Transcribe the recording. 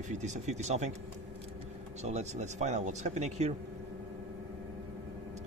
50 something. So let's find out what's happening here.